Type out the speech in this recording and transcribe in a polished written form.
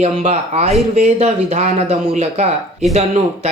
ಎಂಬ ಆಯುರ್ವೇದ ವಿಧಾನದ ಮೂಲಕ ಇದನ್ನು.